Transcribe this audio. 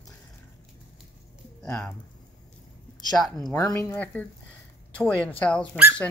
Shot and worming record, toy and a talisman.